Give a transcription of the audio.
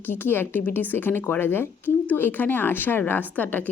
কী কী activities এখানে করা যায়। কিন্তু এখানে আসার রাস্তাটাকে।